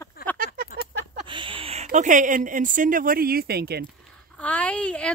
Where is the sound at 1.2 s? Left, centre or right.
Right.